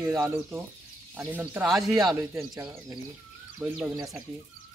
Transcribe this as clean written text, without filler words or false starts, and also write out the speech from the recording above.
आलो होतो आणि नंतर आजही आलो आहे त्यांच्या घरी बैल बघण्यासाठी.